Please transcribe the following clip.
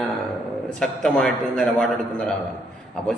ശക്തമായിട്ട് നിലപാടെടുക്കുന്ന ഒരാളാണ്. അപ്പോൾ